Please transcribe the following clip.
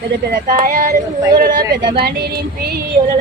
పెద్ద పెద్ద కాయాలు పెద్ద బండి నింపి.